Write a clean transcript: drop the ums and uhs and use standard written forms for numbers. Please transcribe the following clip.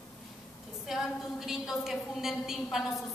Que sean tus gritos que funden tímpanos.